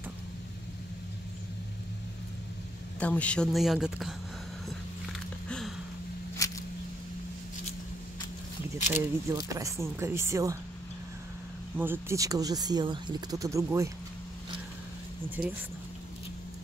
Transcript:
Там еще одна ягодка. Где-то я видела, красненько висела. Может, птичка уже съела или кто-то другой. Интересно.